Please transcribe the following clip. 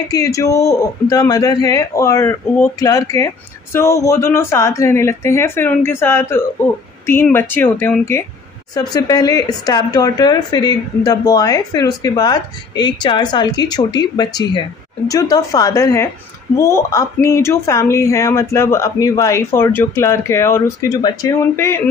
कि जो the mother है और वो क्लर्क है, सो वो दोनों साथ रहने लगते हैं। फिर उनके साथ तीन बच्चे होते हैं उनके, सबसे पहले स्टेप डॉटर, फिर एक the boy, फिर उसके बाद एक 4 साल की छोटी बच्ची है। जो the father है वो अपनी जो फैमिली है, मतलब अपनी वाइफ और जो क्लर्क है और उसके जो बच्चे हैं उन पे।